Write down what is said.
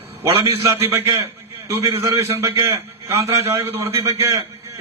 ಒಳ ಮೀಸಲಾತಿ ಬಗ್ಗೆ, 2B reservation ಬಗ್ಗೆ, ಕಾಂತರಾಜ್ ಆಯೋಗದ ವರದಿ ಬಗ್ಗೆ.